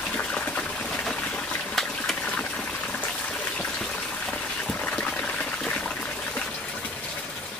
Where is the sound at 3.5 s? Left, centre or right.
Left.